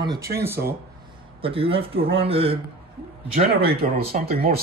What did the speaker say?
Run a chainsaw, but you have to run a generator or something more.